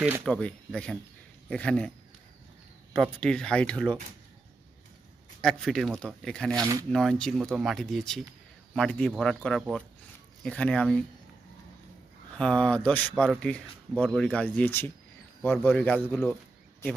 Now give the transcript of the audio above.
টবে দেখেন, এখানে টবটির হাইট হলো 1 ফিটের মতো। এখানে আমি 9 ইঞ্চির মতো মাটি দিয়েছি। মাটি দিয়ে ভরাট করার পর এখানে আমি 10-12টি বরবরি গাছ দিয়েছি। বরবরি গাছগুলো।